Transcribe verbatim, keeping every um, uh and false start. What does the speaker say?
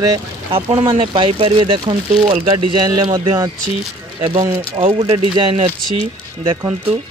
ଆପଣମାନେ ପାଇପାରିବେ। ଦେଖନ୍ତୁ, ଅଲଗା ଡିଜାଇନରେ ମଧ୍ୟ ଅଛି ଏବଂ ଆଉ ଗୋଟେ ଡିଜାଇନ ଅଛି, ଦେଖନ୍ତୁ।